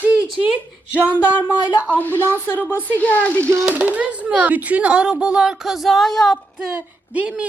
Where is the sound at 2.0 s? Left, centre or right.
Left.